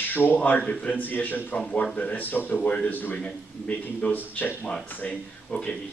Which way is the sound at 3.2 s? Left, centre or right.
Centre.